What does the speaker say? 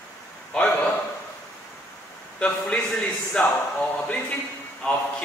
However, the frictionless sound or ability of